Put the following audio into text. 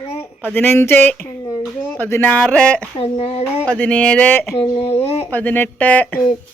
15, 16, 17, 18.